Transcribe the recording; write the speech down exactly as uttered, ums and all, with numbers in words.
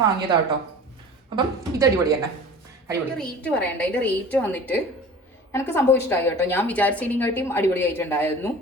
വാങ്ങിയതാ കേട്ടോ. അപ്പം ഇത് അടിപൊളി തന്നെ, അടിപൊളി. റേറ്റ് പറയണ്ട, അതിന്റെ റേറ്റ് വന്നിട്ട് എനിക്ക് സംഭവം ഇഷ്ടമായി കേട്ടോ. ഞാൻ വിചാരിച്ചതിനെക്കാട്ടിയും അടിപൊളിയായിട്ടുണ്ടായിരുന്നു.